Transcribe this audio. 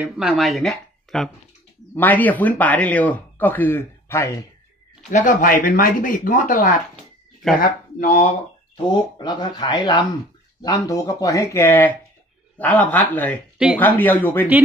มากมายอย่างเนี้ย ครับ ไม้ที่จะฟื้นป่าได้เร็วก็คือไผ่ แล้วก็ไผ่เป็นไม้ที่ไม่อีกง้อตลาดนะครับนอถูกแล้วก็ขายลำถูกก็ปล่อยให้แก่ สารพัดเลยปลูกครั้งเดียวอยู่เป็น